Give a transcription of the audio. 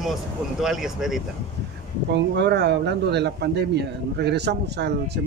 Puntual y expedita. Ahora hablando de la pandemia, regresamos al